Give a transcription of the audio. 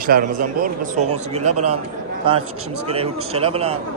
Ishlarimiz ham bor. Biz sog'in sigirlar bilan tanishib chiqishimiz kerak, ho'kizchalar bilan.